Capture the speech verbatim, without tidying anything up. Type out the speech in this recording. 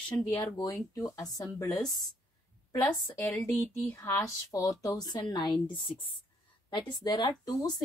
We are going to assemble is plus L D T hash four thousand ninety-six. That is, there are two.